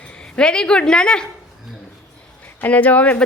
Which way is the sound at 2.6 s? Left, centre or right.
Left.